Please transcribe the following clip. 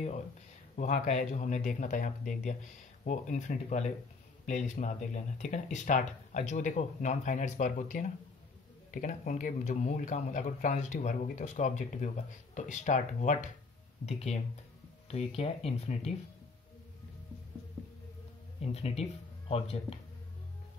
वहाँ का है जो हमने देखना था, यहाँ पे देख दिया, वो इन्फिनेटिव वाले प्लेलिस्ट में आप देख लेना, ठीक है ना। स्टार्ट, और जो देखो non finite verb होती है ना, ठीक है ना, उनके जो मूल काम होता है, अगर ट्रांजिटिव वर्ब होगी तो उसका ऑब्जेक्ट भी होगा। तो start what the game, तो ये क्या है, infinitive, infinitive object.